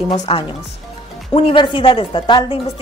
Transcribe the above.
Últimos años. Universidad Estatal de Investigación.